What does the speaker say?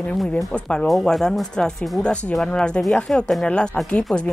Viene muy bien pues para luego guardar nuestras figuras y llevárnoslas de viaje o tenerlas aquí pues bien.